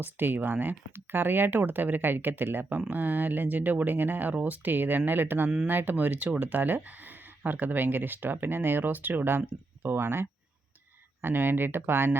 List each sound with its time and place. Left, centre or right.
0.0 s speech: right